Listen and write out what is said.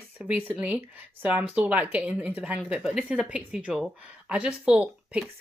Recently, so I'm still like getting into the hang of it, but this is a Pixie drawer. I just thought